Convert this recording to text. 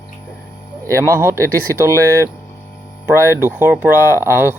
এমাহত এটি চিতলে প্ৰায় 200ৰ পৰা 250।